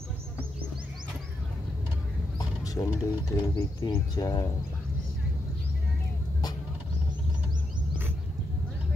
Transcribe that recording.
चंडी देवी की जय।